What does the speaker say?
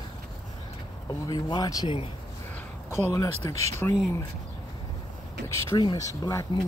I will be watching, calling us the extremist black movement.